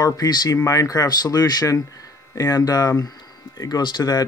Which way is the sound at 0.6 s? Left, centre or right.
Left.